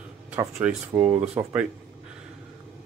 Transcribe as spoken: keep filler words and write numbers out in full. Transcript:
Tough chase for the soft bait.